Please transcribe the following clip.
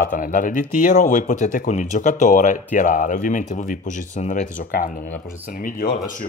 Nell'area di tiro voi potete con il giocatore tirare, ovviamente voi vi posizionerete giocando nella posizione migliore. Adesso io